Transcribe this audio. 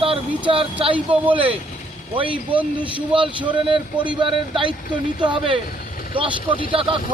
তার বিচার চাইব বলে ওই বন্ধু সুবল সোরেনের পরিবারের দায়িত্ব নিতে হবে। 10 কোটি টাকা।